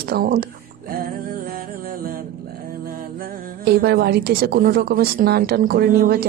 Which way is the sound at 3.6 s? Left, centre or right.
Right.